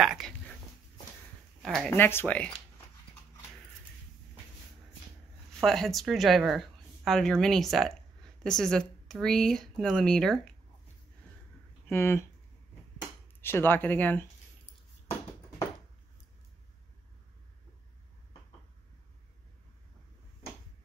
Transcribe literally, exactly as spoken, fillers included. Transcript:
Back. All right, next way. Flathead screwdriver out of your mini set. This is a three millimeter. Hmm. Should lock it again.